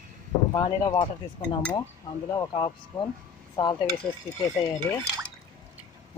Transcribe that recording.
ఒక బాణీలో వాటర్ తీసుకున్నాము. అందులో ఒక half spoon salt వేసేసి తిప్పేసేయాలి.